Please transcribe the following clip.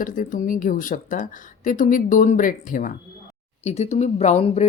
तर ते तुम्ही घेऊ शकता. ते तुम्ही 2 ब्रेड ठेवा. इथे तुम्ही ब्राऊन ब्रेड.